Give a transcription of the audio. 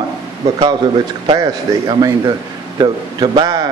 because of its capacity. I mean, to buy